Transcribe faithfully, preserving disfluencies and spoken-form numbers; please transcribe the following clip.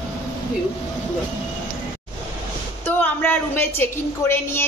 View পুরো। তো আমরা রুমে চেক ইন করে নিয়ে।